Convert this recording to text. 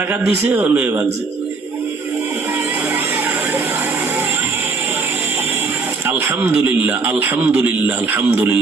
টাকা দিছে হলে ভাগছে। আলহামদুলিল্লাহ, আলহামদুলিল্লাহ, আলহামদুলিল্লাহ।